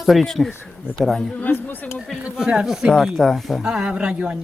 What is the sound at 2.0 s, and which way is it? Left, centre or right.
Speech, centre.